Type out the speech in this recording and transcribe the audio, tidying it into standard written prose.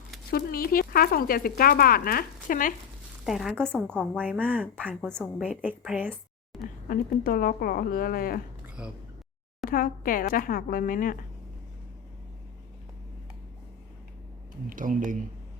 ชุดนี้ที่ค่าส่ง 79 บาทนะ ใช่ไหม แต่ร้านก็ส่งของไวมาก ผ่านขนส่งเบสเอ็กเพรส อันนี้เป็นตัวล็อกเหรอหรืออะไรอะ ครับ ถ้าแกะแล้วจะหักเลยไหมเนี่ย ต้องดึง